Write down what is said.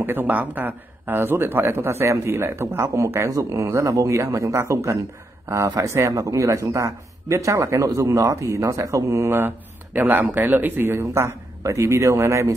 Một cái thông báo chúng ta rút điện thoại ra chúng ta xem thì lại thông báo của một cái ứng dụng rất là vô nghĩa mà chúng ta không cần phải xem, và cũng như là chúng ta biết chắc là cái nội dung nó thì nó sẽ không đem lại một cái lợi ích gì cho chúng ta. Vậy thì video ngày nay mình.